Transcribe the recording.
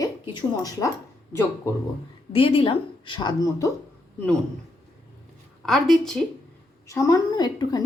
কিছু মশলা যোগ করব। দিয়ে দিলাম স্বাদ মতো নুন, আর দিচ্ছি সামান্য একটুখানি।